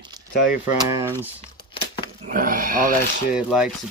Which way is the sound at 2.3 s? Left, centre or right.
Right.